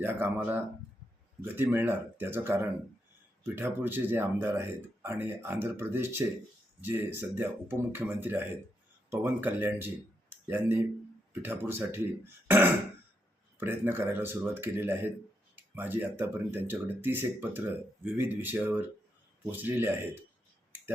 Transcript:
या कामाला गती मिळणार. त्याचं कारण पिठापूरचे जे आमदार आहेत आणि आंध्र प्रदेशचे जे सध्या उपमुख्यमंत्री आहेत पवन कल्याणजी यांनी पिठापूरसाठी प्रयत्न करायला सुरुवात केलेले आहेत. माझी आत्तापर्यंत त्यांच्याकडे 30 एक पत्र विविध विषयावर पोचलेले आहेत. त्या.